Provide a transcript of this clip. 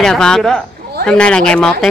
Đà Phật. Hôm nay là ngày 1 tây.